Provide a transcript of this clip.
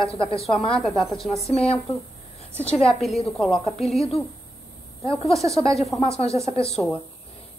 Da pessoa amada, data de nascimento. Se tiver apelido, coloca apelido. É o que você souber de informações dessa pessoa.